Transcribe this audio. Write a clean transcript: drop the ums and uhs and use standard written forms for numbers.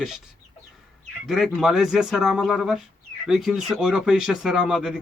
Çeşit. Direkt Malezya Seramaları var. Ve ikincisi Europäische Serama dedik.